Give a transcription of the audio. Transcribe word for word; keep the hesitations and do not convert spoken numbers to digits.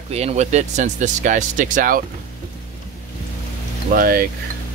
In with it, since this guy sticks out like.